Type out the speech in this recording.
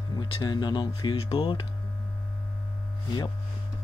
We turned on fuse board. Yep.